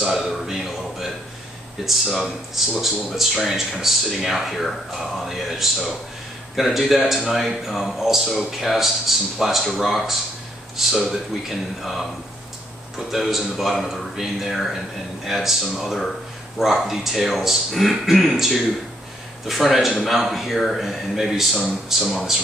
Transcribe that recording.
Side of the ravine a little bit. It looks a little bit strange kind of sitting out here on the edge. So I'm going to do that tonight. Also cast some plaster rocks so that we can put those in the bottom of the ravine there and add some other rock details to the front edge of the mountain here, and maybe some on this.